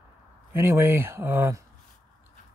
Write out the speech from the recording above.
Anyway,